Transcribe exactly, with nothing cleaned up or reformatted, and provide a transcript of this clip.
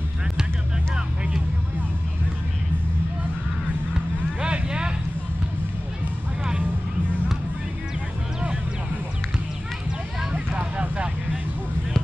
Back, back up, back up. Thank you. Good, yeah. I got it. Out, out, out.